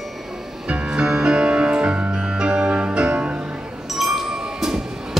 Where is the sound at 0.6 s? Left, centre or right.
Centre.